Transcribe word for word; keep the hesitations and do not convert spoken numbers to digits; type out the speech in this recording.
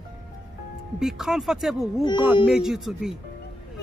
Be comfortable who God made you to be.